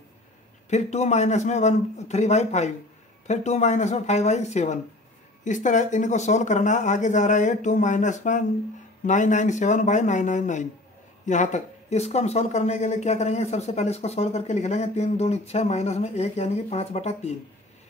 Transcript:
फिर 2 माइनस में 1 3/5, फिर 2 माइनस में 5/7। इस तरह इनको सोल्व करना। आगे जा रहा है 2 माइनस में 997/999 यहाँ तक। इसको हम सोल्व करने के लिए क्या करेंगे, सबसे पहले इसको सोल्व करके लिख लेंगे 3 दूनी 6 माइनस में 1 यानी कि 5/3।